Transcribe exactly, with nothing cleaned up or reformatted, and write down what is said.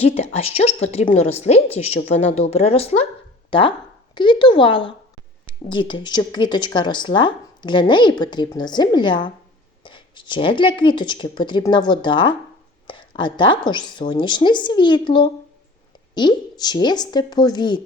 Діти, а що ж потрібно рослинці, щоб вона добре росла та квітувала? Діти, щоб квіточка росла, для неї потрібна земля. Ще для квіточки потрібна вода, а також сонячне світло і чисте повітря.